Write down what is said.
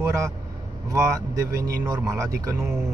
Ora va deveni normal, adică nu.